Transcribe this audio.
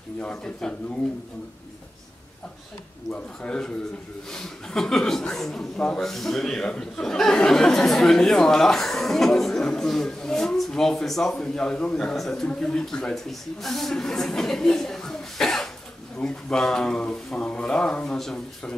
Venir à côté de nous ou après, je sais pas. On va tous venir, hein. On va tous venir, voilà. Un peu, souvent on fait ça, on fait venir les gens, mais là, c'est tout le public qui va être ici. Donc, ben, enfin voilà, hein, moi j'ai envie de faire une